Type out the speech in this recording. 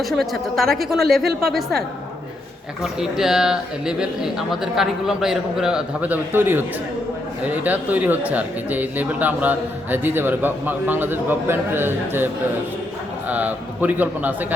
দশমের ছাত্র, তারা কি কোনো লেভেল পাবে স্যার? এখন এইটা লেভেল আমাদের কারিকুলামটা এরকম করে ধাপে ধাপে তৈরি হচ্ছে, এটা তৈরি হচ্ছে আর কি, যে এই লেভেলটা আমরা দিতে পারি। বাংলাদেশ গভর্নমেন্ট যে পরিকল্পনা আছে।